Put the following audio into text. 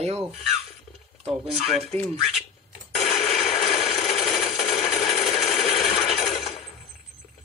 2.14.